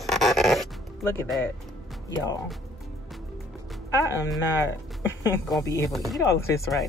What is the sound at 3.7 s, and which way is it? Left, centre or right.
Speech, centre.